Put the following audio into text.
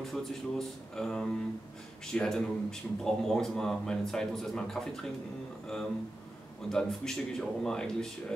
Uhr los. Ich stehe halt dann, ich brauche morgens immer meine Zeit, muss erstmal einen Kaffee trinken und dann frühstücke ich auch immer eigentlich.